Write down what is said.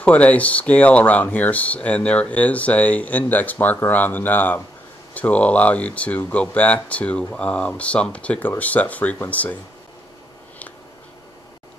Put a scale around here, and there is a index marker on the knob to allow you to go back to some particular set frequency.